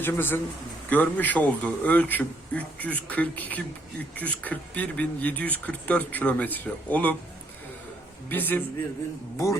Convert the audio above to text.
Aracımızın görmüş olduğu ölçüm 342 341.744 kilometre olup bizim burada.